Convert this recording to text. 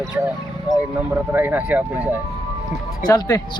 काय नंबरात राहील अशी अपेक्षा आहे. चालते.